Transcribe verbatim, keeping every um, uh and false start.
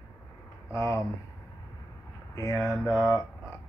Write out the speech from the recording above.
Um, and uh,